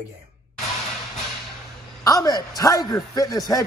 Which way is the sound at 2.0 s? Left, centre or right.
Centre.